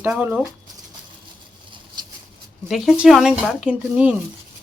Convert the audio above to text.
এটা হলো, দেখেছি অনেকবার কিন্তু নিইনি।